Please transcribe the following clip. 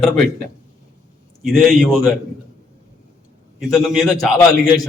పెట్టినా ఇదే ఈవో గారి మీద, ఇతని మీద చాలా అలిగేషన్.